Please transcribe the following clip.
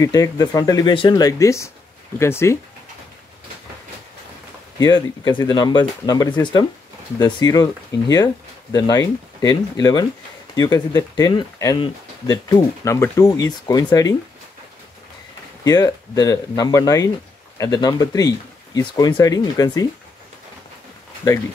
We take the front elevation like this, you can see here, you can see the numbering system, the 0 in here, the 9, 10, 11. You can see the 10 and the 2, number 2 is coinciding. Here the number 9 and the number 3 is coinciding, you can see like this.